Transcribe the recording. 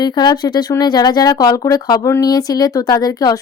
খারাপ সেটা শুনে যারা যারা কল করে খবর নিয়েছিলে তো তাদেরকে।